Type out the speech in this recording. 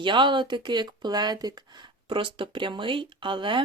Одіяло таке, як пледик, просто прямий, але.